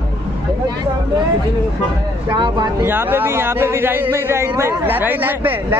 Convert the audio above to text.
क्या बात है। यहाँ पे भी, यहाँ पे भी, राइट में, राइट में, राइट में।